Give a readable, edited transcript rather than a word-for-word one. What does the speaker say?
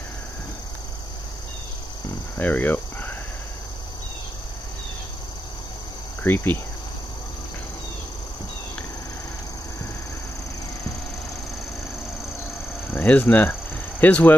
There we go. Creepy. His web.